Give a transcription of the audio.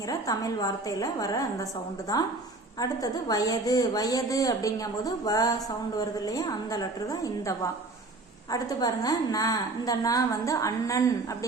தமிழ் வார்த்தையில் வர அந்த சவுண்டு தான். அடுத்தது வயது. வயது அப்படிங்கும்போது வ சவுண்டு வருது இல்லையா, அந்த லெட்ரு தான் இந்த வா. அடுத்து பாருங்க ந. இந்த ந வந்து அண்ணன்.